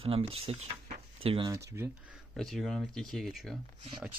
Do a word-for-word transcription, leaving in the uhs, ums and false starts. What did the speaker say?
Falan bitirsek trigonometri biri. Burada trigonometri ikiye geçiyor. Yani açı.